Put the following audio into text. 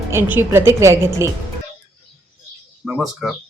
यांची प्रतिक्रिया घेतली. नमस्कार.